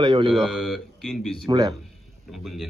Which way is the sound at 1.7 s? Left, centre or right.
Centre.